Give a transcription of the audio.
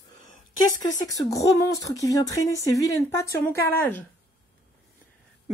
Qu'est-ce que c'est que ce gros monstre qui vient traîner ses vilaines pattes sur mon carrelage?